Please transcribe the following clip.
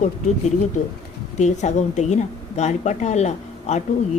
కొడుతూ తిరుగుతూ సగం తెగిన గాలిపటాల్లా అటూ.